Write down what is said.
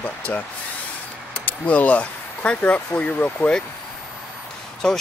But we'll crank her up for you real quick. So it